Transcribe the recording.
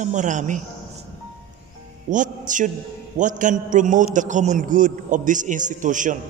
Marami. What can promote the common good of this institution?